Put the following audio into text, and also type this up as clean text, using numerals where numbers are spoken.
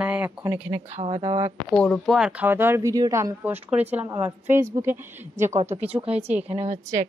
এখন এখানে খাওয়া দাওয়া করব। আর খাওয়া দাওয়ার ভিডিওটা আমি পোস্ট করেছিলাম আমার ফেসবুকে, যে কত কিছু খাইছি। এখানে হচ্ছে।